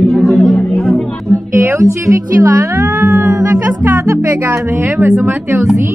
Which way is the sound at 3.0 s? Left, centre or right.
Right.